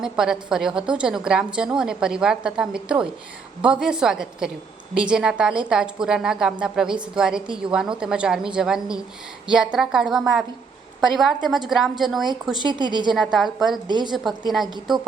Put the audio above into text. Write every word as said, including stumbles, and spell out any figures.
પરત ફર્યો હતો, જેનું ગ્રામજનો અને પરિવાર તથા મિત્રોએ ભવ્ય સ્વાગત કર્યું. ડીજેના તાલે તાજપુરાના ગામના પ્રવેશ દ્વારેથી યુવાનો તેમજ આર્મી જવાનની યાત્રા કાઢવામાં આવી. પરિવાર તેમજ ગ્રામજનોએ ખુશીથી ડીજેના તાલ પર દેશભક્તિના ગીતો.